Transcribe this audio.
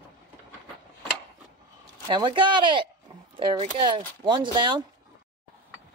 And we got it. There we go. One's down.